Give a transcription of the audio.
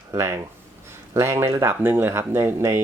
แรง แรงในระดับหนึ่งเลยครับใน